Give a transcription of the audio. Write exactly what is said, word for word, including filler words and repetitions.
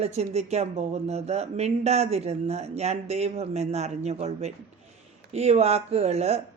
ചിന്തിക്കാൻ പോകുന്നത് മിണ്ടാതിരുന്ന് ഞാൻ ദൈവമെന്ന് അറിഞ്ഞുകൊള്ളുവിൻ. ഈ വാക്കുകൾ.